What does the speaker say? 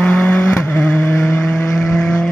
(no speech)